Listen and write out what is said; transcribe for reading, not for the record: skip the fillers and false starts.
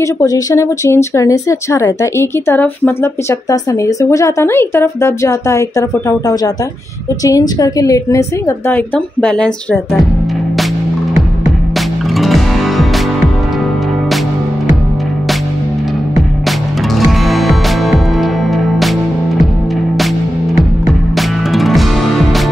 जो पोजीशन है वो चेंज करने से अच्छा रहता है, एक ही तरफ मतलब पिचकता सा नहीं, जैसे हो जाता है ना, एक तरफ दब जाता है, एक तरफ उठा उठा हो जाता है, तो चेंज करके लेटने से गद्दा एकदम बैलेंस्ड रहता है।